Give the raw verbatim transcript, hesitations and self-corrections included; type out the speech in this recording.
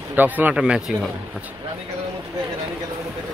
Tops একটা matching হবে। আচ্ছা। রানী কালারের মধ্যে দেখে, রানী কালারের মধ্যে।